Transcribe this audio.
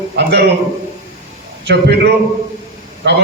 అందరూ చెప్పిండ్రు.